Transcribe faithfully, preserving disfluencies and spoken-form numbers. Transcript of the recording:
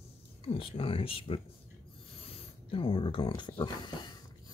It's nice, but not what we were going for.